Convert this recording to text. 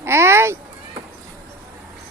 এই।